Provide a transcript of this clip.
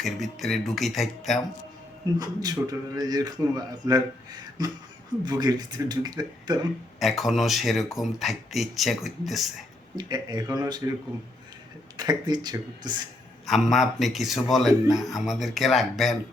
বুকের ভিতরে ঢুকে থাকতাম। ছোটবেলায় যেরকম আপনার বুকের ভিতরে ঢুকে রাখতাম, এখনো সেরকম থাকতে ইচ্ছা করতেছে। এখনো সেরকম থাকতে ইচ্ছা করতেছে। আম্মা, আপনি কিছু বলেন না, আমাদেরকে রাখবেন?